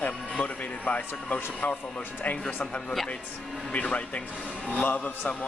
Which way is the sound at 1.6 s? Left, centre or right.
Left.